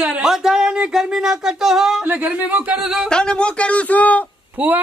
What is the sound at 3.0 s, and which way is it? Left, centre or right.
Speech, centre.